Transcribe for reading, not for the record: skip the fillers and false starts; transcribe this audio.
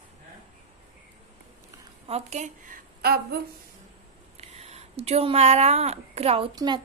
Okay, अब जो हमारा क्राउच।